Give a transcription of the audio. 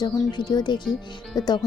যখন ভিডিও দেখি তো তখন।